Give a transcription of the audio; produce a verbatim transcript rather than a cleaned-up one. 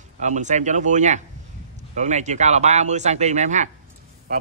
À, mình xem cho nó vui nha. Tượng này chiều cao là ba mươi xăng ti mét em ha. Và